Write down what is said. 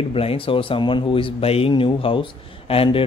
Blinds or someone who is buying new house and